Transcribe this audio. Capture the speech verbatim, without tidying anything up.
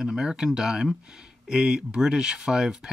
An American dime, a British five.